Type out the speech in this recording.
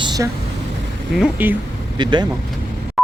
Ну і підемо.